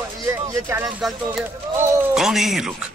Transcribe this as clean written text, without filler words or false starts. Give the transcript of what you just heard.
ये चैलेंज गलत हो गया। कौन है ये लोग?